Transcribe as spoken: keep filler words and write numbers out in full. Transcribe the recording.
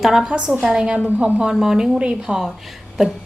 ต้อนรับเข้าสู่การรายงานบุญคงพร Morning Report.